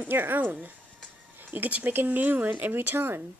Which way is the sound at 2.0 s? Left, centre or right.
Right.